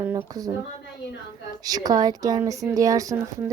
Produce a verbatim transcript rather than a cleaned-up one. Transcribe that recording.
Kızım. Şikayet gelmesin diğer sınıfında.